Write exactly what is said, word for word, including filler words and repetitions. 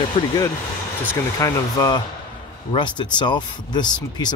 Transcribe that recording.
They're pretty good. Just gonna kind of uh, rest itself. This piece of